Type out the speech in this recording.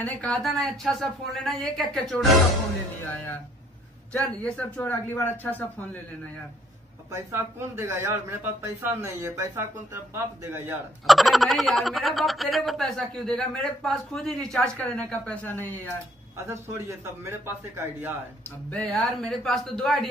मैंने कहा था ना अच्छा सा फोन लेना, ये क्या कचौड़ा का फोन ले लिया यार। चल ये सब छोड़, अगली बार अच्छा सा फोन ले लेना यार। पैसा कौन देगा यार, मेरे पास पैसा नहीं है। पैसा कौन तेरा बाप देगा यार? अबे नहीं यार, मेरा बाप तेरे को पैसा क्यों देगा, मेरे पास खुद ही रिचार्ज करने का पैसा नहीं है यार। अच्छा छोड़ ये सब, मेरे पास एक आइडिया है। अबे यार मेरे पास तो दो आइडिया।